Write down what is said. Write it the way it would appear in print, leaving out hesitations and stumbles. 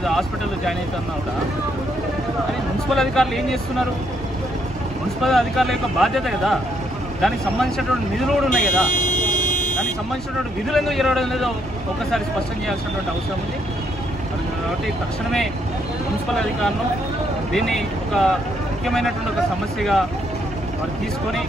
హాస్పిటల్లో జాయిన్ అవుతున్నా కూడా కానీ మున్సిపల్ అధికారులు ఏం చేస్తున్నారు? మున్సిపల్ అధికారుల యొక్క బాధ్యత కదా, దానికి సంబంధించినటువంటి నిధులు కూడా ఉన్నాయి కదా, దానికి సంబంధించినటువంటి విధులు ఎందుకు జరగడం లేదో ఒక్కసారి స్పష్టం చేయాల్సినటువంటి అవసరం ఉంది. కాబట్టి తక్షణమే మున్సిపల్ అధికారులను దీన్ని ఒక ముఖ్యమైనటువంటి ఒక సమస్యగా వారు తీసుకొని.